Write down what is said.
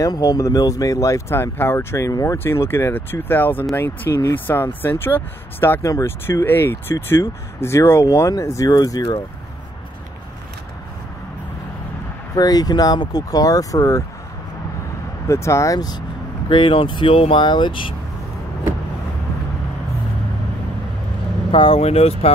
Home of the Mills Made Lifetime Powertrain Warranty. Looking at a 2019 Nissan Sentra. Stock number is 2A220100. Very economical car for the times. Great on fuel mileage. Power windows, power.